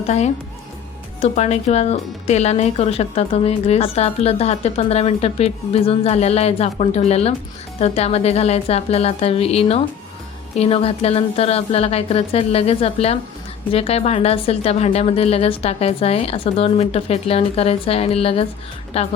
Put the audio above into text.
आहे. तुपाने किंवा तेलानेही करू शकता तुम्ही ग्रीस. आता आपलं 10 ते 15 मिनटं पीठ भिजून झालेलं आहे झाकून ठेवलेलं. तर त्यामध्ये घालायचं आपल्याला आता इनो. इनो घातल्यानंतर आपल्याला काय करायचं आहे, लगेच आपल्या जे काही भांडं असेल त्या भांड्यामध्ये लगेच टाकायचं आहे. असं 2 मिनटं फेटल्याने करायचं आहे आणि लगेच टाकून.